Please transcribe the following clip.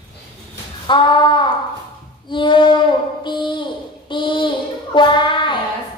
O U B B Y. Yes.